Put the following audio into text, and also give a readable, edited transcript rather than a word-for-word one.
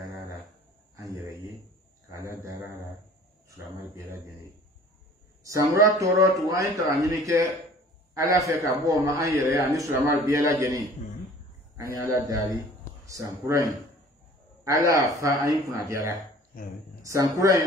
La an yɛrɛ ye k'Ala dara la silamɛ bɛɛ lajɛlen ye. Sankura tɔɔrɔ tugun an ye taga ɲini kɛ Ala fɛ ka bɔ o ma an yɛrɛ ye ani silamɛ bɛɛ lajɛlen. An ye Ala dari sankura in, Ala fa an ye kunnadiyara sankura in.